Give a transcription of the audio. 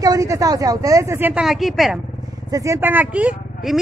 Qué bonito está, o sea, ustedes se sientan aquí, espérame. Se sientan aquí y